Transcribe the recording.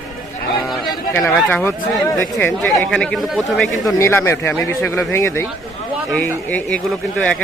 কেনা বেচা হচ্ছে। দেখছেন যে এখানে কিন্তু প্রথমে কিন্তু নিলামে ওঠে। আমি বিষয়গুলো ভেঙে দেই। এগুলো কিন্তু এক।